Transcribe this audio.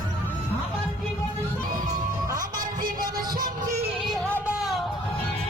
আমার জীবন সঙ্গী হবা।